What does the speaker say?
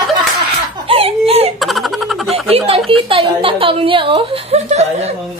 Kitang-kita yung takam niya, oh. Sayang ang